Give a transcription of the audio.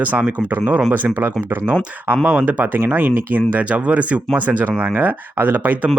சாமி கும்பிட்டுருந்தோம். ரொம்ப சிம்பிளாக கும்பிட்டுருந்தோம். அம்மா வந்து பார்த்திங்கன்னா இன்றைக்கி இந்த ஜவ்வரிசி உப்புமா செஞ்சுருந்தாங்க. அதில் பைத்தம்.